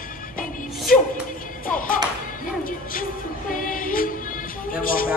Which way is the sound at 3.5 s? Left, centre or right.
Left.